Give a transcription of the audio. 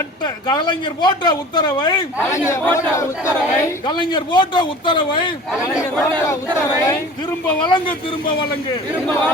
கலைஞர் போட்ட உத்தரவை, கலைஞர் போட்ட உத்தரவை திரும்ப வழங்கு, திரும்ப வழங்கு.